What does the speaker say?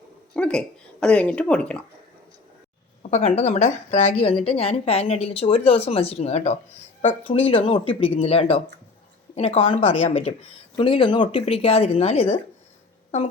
Okay, അത് കഴിഞ്ഞിട്ട് പൊടിക്കണം. അപ്പോൾ കണ്ടോ, നമ്മുടെ റാഗി വന്നിട്ട് ഞാൻ ഫാനിനടിയിൽ വെച്ച് ഒരു ദിവസം വെച്ചിരുന്നു കേട്ടോ. ഇപ്പോൾ തുണിയിലൊന്നും ഒട്ടിപ്പിടിക്കുന്നില്ല കേട്ടോ. ഇങ്ങനെ കാണുമ്പോൾ അറിയാൻ പറ്റും. തുണിയിലൊന്നും ഒട്ടിപ്പിടിക്കാതിരുന്നാൽ ഇത് നമുക്ക്.